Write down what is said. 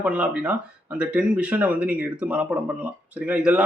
பண்ணலாம் அப்படின்னா அந்த 10 விஷனை வந்து நீங்கள் எடுத்து மனப்பாடம் பண்ணலாம். சரிங்களா? இதெல்லாம்.